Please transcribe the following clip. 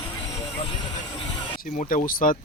मोठ्या उत्साहात.